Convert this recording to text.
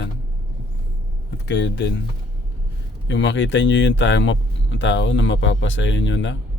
At kayo din. Yung makita niyo yung tao na mapapasaya niyo na.